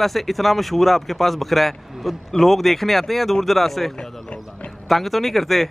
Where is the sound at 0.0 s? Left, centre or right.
Centre.